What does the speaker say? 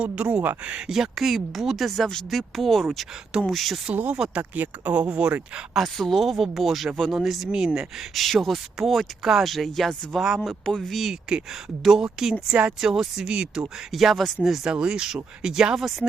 Друга, який буде завжди поруч, тому що Слово так як говорить, а Слово Боже, воно незмінне, що Господь каже: я з вами повіки, до кінця цього світу, я вас не залишу, я вас не